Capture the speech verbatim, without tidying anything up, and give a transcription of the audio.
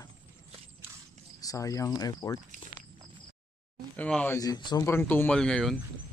Sayang effort. Ay mga K Z, sobrang tumal ngayon.